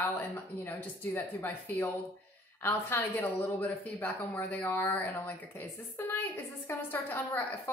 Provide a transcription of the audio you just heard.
And, you know, just do that through my field. I'll kind of get a little bit of feedback on where they are. And I'm like, okay, is this the night? Is this going to start to